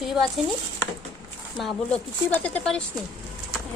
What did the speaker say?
কিছুই বাঁচেনি। মা বললো কিছুই বাঁচাতে পারিসনি।